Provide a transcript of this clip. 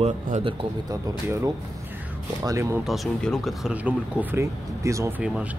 هذا ال commutateur ديالو و alimentation ديالو كتخرج لهم ال coffret désenfumage.